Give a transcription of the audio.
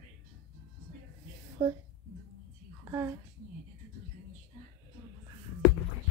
F A.